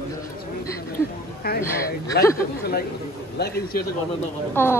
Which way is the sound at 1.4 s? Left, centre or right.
Left.